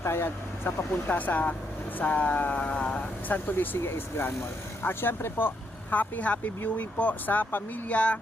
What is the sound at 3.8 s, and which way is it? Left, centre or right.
Speech, left.